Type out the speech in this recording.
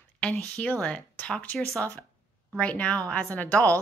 and heal it. Talk to yourself right now as an adult.